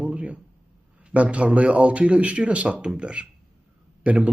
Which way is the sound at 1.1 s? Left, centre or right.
Right.